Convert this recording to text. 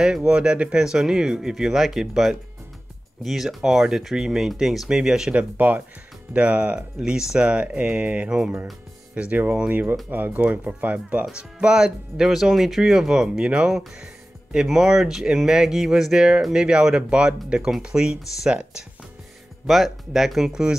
Well, that depends on you if you like it, but these are the three main things. Maybe I should have bought the Lisa and Homer because they were only going for $5, but there was only three of them, you know. If Marge and Maggie was there, maybe I would have bought the complete set. But that concludes